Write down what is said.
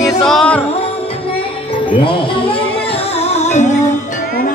Ngisor. Ya.